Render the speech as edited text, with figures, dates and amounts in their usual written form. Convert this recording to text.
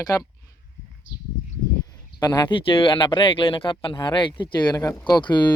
นะครับ ปัญหาที่เจออันดับแรกเลยนะครับ ปัญหาแรกที่เจอนะครับ ก็คื